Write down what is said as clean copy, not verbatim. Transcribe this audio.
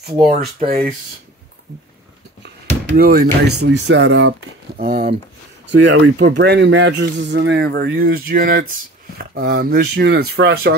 Floor space. Really nicely set up. So yeah, we put brand new mattresses in any of our used units. This unit's fresh.